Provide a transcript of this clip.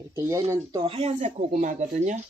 이렇게 얘는 또 하얀색 고구마거든요.